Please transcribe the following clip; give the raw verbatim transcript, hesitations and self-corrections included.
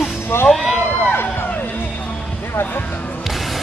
Slow. Damn, I felt that.